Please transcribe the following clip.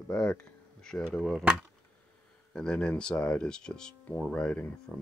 The back, the shadow of him, and then inside is just more writing from